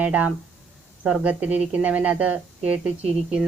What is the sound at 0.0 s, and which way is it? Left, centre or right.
Speech, centre.